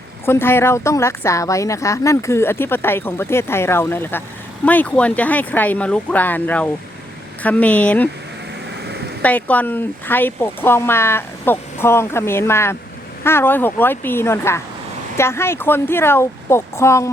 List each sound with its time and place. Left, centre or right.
0.3 s a woman's voice: centre
8.9 s a sound: right
9.2 s a woman's voice: centre